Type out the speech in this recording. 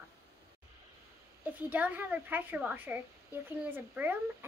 If you don't have a pressure washer, you can use a broom.